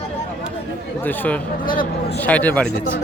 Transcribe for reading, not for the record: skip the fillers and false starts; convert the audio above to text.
260-এর বাড়ি দিচ্ছে।